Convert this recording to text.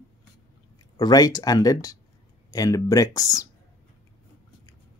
Right-handed and breaks.